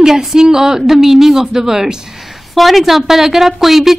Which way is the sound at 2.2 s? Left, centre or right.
Centre.